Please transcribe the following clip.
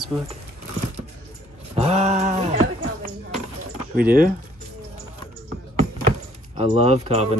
Book. Ah, we do? I love Calvin.